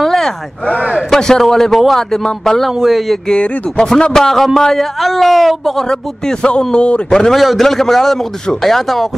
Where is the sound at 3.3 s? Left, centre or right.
Centre.